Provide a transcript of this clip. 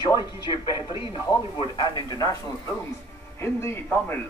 Enjoy कीजिए बेहतरीन Hollywood and international films Hindi, Tamil.